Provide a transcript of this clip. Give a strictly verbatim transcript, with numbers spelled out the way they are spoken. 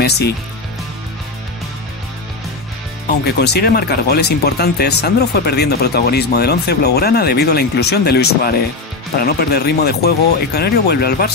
Messi. Aunque consigue marcar goles importantes, Sandro fue perdiendo protagonismo del once blaugrana debido a la inclusión de Luis Suárez. Para no perder ritmo de juego, el canario vuelve al Barça.